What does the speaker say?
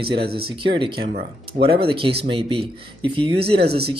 Use it as a security camera. Whatever the case may be, if you use it as a